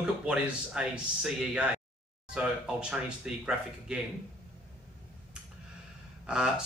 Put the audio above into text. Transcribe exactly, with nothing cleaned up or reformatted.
Look at what is a C E A. So I'll change the graphic again. Uh,